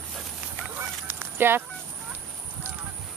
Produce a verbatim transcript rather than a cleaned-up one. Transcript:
Jack.